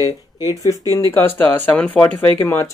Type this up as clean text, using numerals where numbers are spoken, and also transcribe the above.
8:15 కాస్త 7:45కి మార్చారు.